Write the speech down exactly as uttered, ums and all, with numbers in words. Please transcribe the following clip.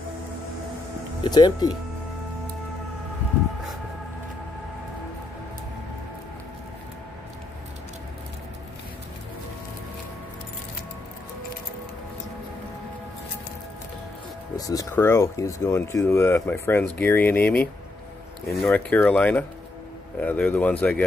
It's empty. This is Crow. He's going to uh, my friends Gary and Amy in North Carolina. Uh, they're the ones I got.